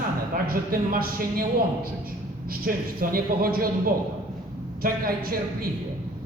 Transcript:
Tak, że tym masz się nie łączyć z czymś, co nie pochodzi od Boga. Czekaj cierpliwie.